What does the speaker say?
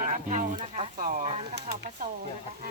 กะเพรานะคะร้านกะเพราปลาโซนะคะ